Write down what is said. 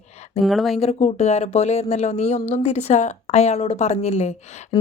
നിങ്ങൾ ഭയങ്കര കൂട്ടുകാരെ പോലെ ആയിരുന്നല്ലോ, നീ ഒന്നും തിരിച്ച് അയാളോട് പറഞ്ഞില്ലേ?